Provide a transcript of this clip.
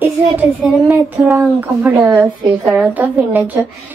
इस वजह से ना मैं थोड़ा अनकंफर्टेबल फील कर रहा हूँ। तो फिर ना जो।